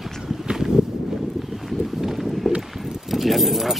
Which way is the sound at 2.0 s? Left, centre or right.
Centre.